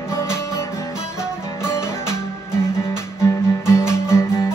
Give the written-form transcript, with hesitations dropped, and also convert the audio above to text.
(no speech)